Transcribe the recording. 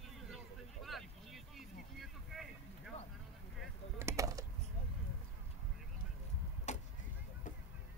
On jest niski, tu jest okej.